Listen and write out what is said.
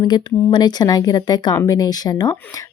ತುಂಬಾ ಚೆನ್ನಾಗಿರುತ್ತೆ ಕಾಂಬಿನೇಷನ್ನು.